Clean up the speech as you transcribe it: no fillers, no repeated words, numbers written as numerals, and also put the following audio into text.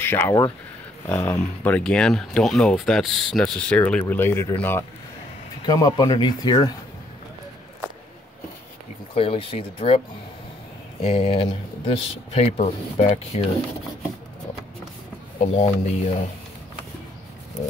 Shower. But again, don't know if that's necessarily related or not. If you come up underneath here, you can clearly see the drip, and this paper back here along the